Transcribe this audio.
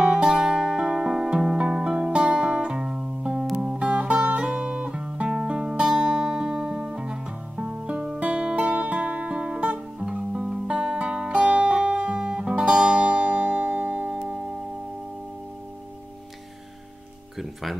Couldn't find